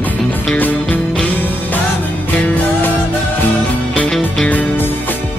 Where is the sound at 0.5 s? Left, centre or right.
Left.